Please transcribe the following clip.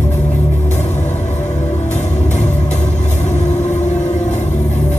(no speech)